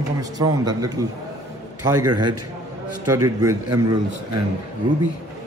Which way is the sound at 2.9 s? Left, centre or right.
Right.